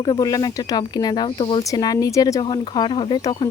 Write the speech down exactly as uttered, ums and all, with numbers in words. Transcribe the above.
ওকে বললাম একটা টব কিনে দাও, তো বলছে না, নিজের যখন ঘর হবে তখন।